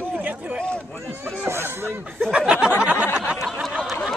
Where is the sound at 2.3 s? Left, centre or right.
Right.